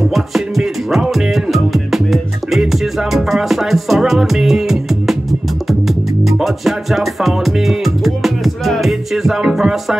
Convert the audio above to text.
Watching me drowning. Leeches and parasites surround me. But Jah Jah found me. 2 minutes left. Leeches and parasites.